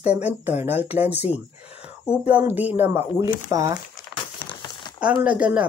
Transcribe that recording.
Internal cleansing upang di na maulit pa ang naganap.